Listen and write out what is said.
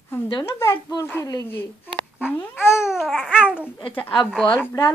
हम दोनों bat ball खेलेंगे। अच्छा, अब बॉल डाल।